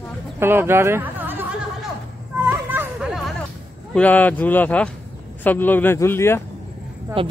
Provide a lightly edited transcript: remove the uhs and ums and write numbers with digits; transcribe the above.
चलो अब जा रहे हैं। पूरा झूला था, सब लोग ने झूल लिया। अब।